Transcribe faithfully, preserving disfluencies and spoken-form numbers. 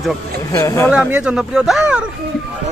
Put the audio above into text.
নহ'লে আমিয়ে জনপ্ৰিয় দা।